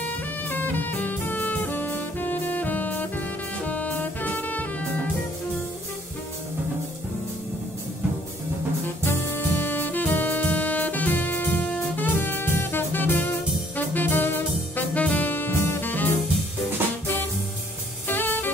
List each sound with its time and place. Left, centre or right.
0.0 s music: left
3.6 s saxophone: left
8.8 s music: left
18.0 s jazz: left